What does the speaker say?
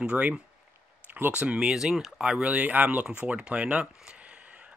Dream. Looks amazing. I really am looking forward to playing that.